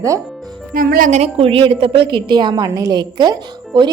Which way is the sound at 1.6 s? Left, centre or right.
Right.